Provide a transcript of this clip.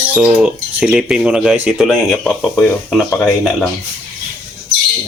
So silipin ko na guys, ito lang yung apoy, oh. Napakahina lang.